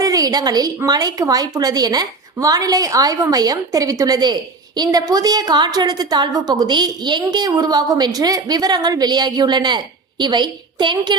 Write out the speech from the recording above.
இடங்களில் மழைக்கு வாய்ப்புள்ளது என வானிலை ஆய்வு மையம் தெரிவித்துள்ளது. இந்த புதிய காற்றழுத்த தாழ்வு பகுதி எங்கே உருவாகும் என்று விவரங்கள் வெளியாகியுள்ளன. இவை தென்கிழக்கு.